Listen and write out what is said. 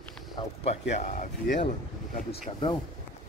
Ocupar aqui a viela, no lugar do escadão.